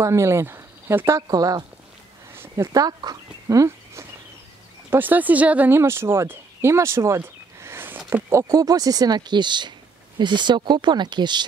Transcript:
Milina. Jel tako, Leo? Jel tako? Hm? Pa šta si žedan, imaš vode. Imaš vode. Pa okupao si se na kiši. Jesi se okupao na kiši?